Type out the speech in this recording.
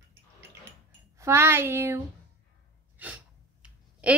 5.